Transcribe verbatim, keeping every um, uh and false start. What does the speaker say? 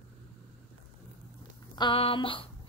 Um.